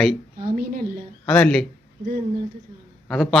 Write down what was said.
ആ മീനല്ല. അതല്ലേ? ഇത് ഇന്നലത്തെ ചാള. അത്.